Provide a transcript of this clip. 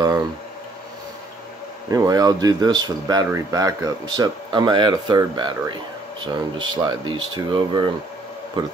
Anyway, I'll do this for the battery backup, except I'm going to add a third battery. So I'm just slide these two over and put a